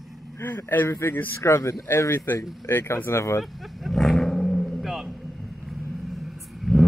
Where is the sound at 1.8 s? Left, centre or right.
Left.